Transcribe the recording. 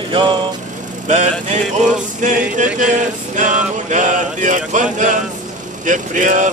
Bet nei bus, nei tekės Nemune tiek vandens, kiek prie.